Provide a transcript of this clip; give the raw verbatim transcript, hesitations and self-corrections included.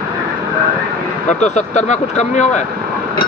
और तो सत्तर में कुछ कम नहीं होगा?